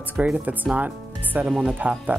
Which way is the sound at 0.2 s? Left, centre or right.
Right.